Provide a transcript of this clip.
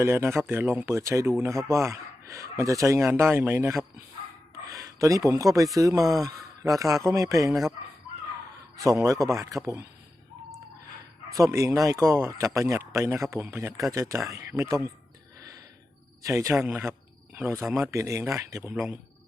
แล้วนะครับ เดี๋ยวลองเปิดใช้ดูนะครับว่า มันจะใช้งานได้ไหมนะครับ ตอนนี้ผมก็ไปซื้อมาราคาก็ไม่แพงนะครับ200กว่าบาทครับผม ซ่อมเองได้ก็จะประหยัดไปนะครับ ผมประหยัดค่าใช้จ่ายไม่ต้อง ใช้ช่างนะครับ เราสามารถเปลี่ยนเองได้ เดี๋ยวผมลอง